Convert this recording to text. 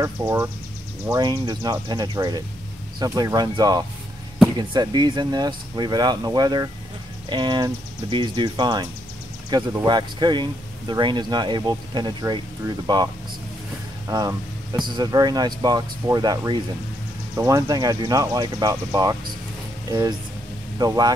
Therefore, rain does not penetrate it. Simply runs off. You can set bees in this, leave it out in the weather, and the bees do fine. Because of the wax coating, the rain is not able to penetrate through the box. This is a very nice box for that reason. The one thing I do not like about the box is the lack